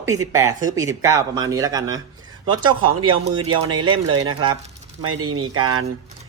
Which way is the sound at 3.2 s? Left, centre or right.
Right.